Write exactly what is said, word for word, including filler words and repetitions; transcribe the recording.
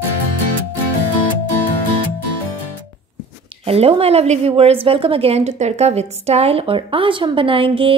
Hello my lovely viewers, welcome again to Tadka with Style. और आज हम बनाएंगे।